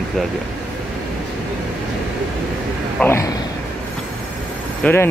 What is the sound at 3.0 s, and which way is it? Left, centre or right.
Speech, centre.